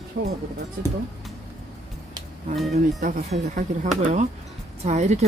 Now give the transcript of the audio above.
표가 들어갔지 또? 아, 이거는 이따가 하기로 하고요. 자, 이렇게.